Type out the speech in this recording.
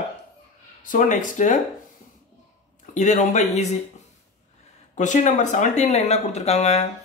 So next இது ரொம்ப easy. Question number 17ல் என்ன கொடுத்துருக்காங்க?